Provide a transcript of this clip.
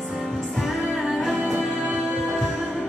Sám.